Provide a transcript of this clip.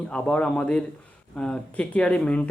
আবার আমাদের কেকেআরে।